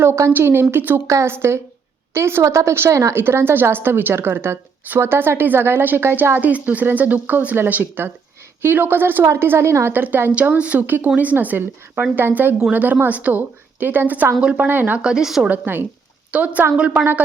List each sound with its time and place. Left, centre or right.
0.0 s a woman's voice: right
0.3 s a woman's voice: right
1.0 s speech: right
1.3 s a woman's voice: right
3.2 s a woman's voice: right
9.9 s a woman's voice: right
10.3 s a woman's voice: right
14.4 s speech: centre
14.7 s a woman's voice: right
15.0 s speech: centre
15.4 s a woman's voice: right
16.3 s a woman's voice: right